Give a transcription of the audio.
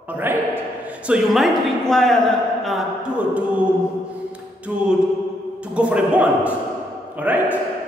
All right? So you might require to go for a bond. All right?